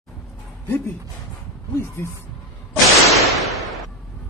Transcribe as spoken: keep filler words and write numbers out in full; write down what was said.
Baby, who is this?